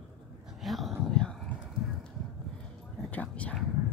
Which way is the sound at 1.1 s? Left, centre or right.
Centre.